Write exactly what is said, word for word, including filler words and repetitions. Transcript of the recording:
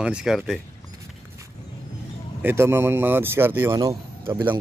Mga diskarte. Ito mga, mga diskarte yung ano, kabilang.